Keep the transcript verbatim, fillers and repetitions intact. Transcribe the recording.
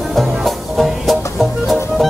(no speech)